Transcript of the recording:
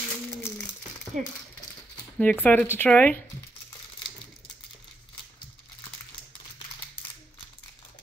You excited to try?